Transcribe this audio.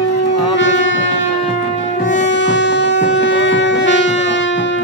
आप देख सकते हैं।